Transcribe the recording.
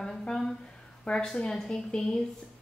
Coming from. We're actually going to take these.